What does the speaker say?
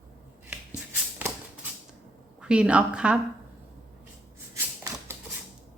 Queen of Cup.